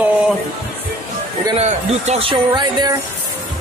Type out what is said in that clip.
So we're gonna do talk show right there.